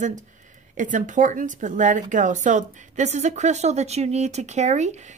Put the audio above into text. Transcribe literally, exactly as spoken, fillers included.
It's important, but let it go. So this is a crystal that you need to carry.